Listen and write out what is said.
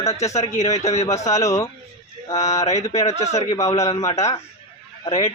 వచ్చేసరికి 29 బస్తాలు. రైతు పేరు వచ్చేసరికి బాబులాల్ అనమాట. రేట్.